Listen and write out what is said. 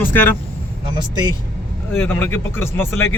നമസ്കാരം. നമസ്തേ. നമ്മൾക്ക് ഇപ്പൊ ക്രിസ്മസിലേക്ക്.